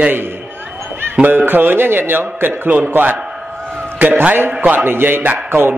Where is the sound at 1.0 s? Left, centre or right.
Right.